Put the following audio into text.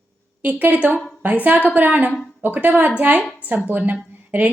ఇక్కడితో వైశాఖ పురాణం 1వ అధ్యాయం సంపూర్ణం.